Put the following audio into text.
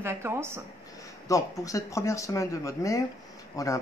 Vacances. Donc pour cette première semaine de mois de mai, on a un